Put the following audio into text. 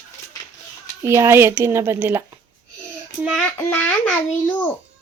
ಯಾ ಯತಿನ ಬಂದಿಲ್ಲ. ನಾ ನವಿಲು.